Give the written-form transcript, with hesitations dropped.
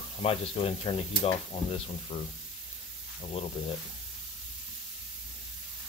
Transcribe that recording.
I might just go ahead and turn the heat off on this one for a little bit.